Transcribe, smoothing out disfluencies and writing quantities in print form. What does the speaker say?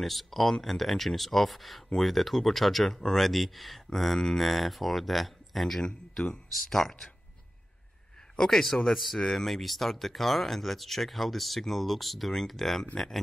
Is on and the engine is off with the turbocharger ready for the engine to start. Okay, so let's maybe start the car and let's check how this signal looks during the